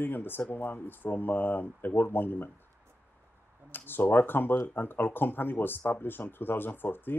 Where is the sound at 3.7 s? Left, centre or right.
Left.